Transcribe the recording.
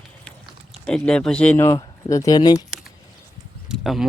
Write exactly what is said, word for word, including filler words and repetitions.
એટલે પછી એનો વધે નહીં. આમ.